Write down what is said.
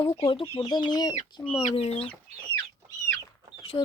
Tavuk koyduk burada. Niye, kim bağırıyor ya?